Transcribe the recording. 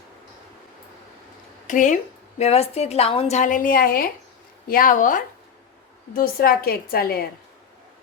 Cream व्यवस्थित लावून झालेली आहे. यावर दुसरा केकचा लेअर.